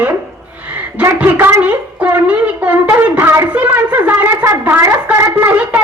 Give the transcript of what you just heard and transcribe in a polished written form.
ज्या ठिकाणी कोणीही कोणतेही धाडसी माणसं जाण्याचा धाडस करत नाही, त्या.